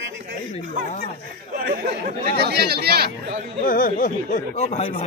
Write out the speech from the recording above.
जल्दी आ, जल्दी आ। ओ भाई।